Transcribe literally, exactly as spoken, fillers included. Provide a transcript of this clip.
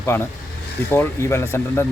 ആണ്. ഇപ്പോൾ ഈ വെൽനസ് സെൻറ്ററിന്റെ.